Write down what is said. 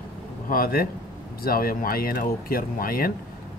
بهذا بزاوية معينة أو ب curve معين.